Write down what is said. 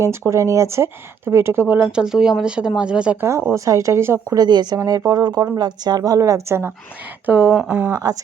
Change করে নিয়েছে। তো বেটুকে বললাম চল তুই আমাদের সাথে মাছ ভাজা খা। ও শাড়ি টাড়ি সব খুলে দিয়েছে, মানে এরপর ওর গরম লাগছে আর ভালো লাগছে না। তো আজ।